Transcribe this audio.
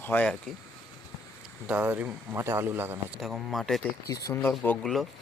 হয় আর কি। দাদারই মাঠে আলু লাগানো আছে। দেখো মাঠেতে কি সুন্দর বকগুলো।